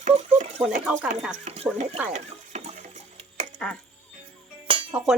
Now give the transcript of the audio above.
ปุ๊บปุ๊บคนให้เข้ากันค่ะ คนให้แตก อ่ะ พอคน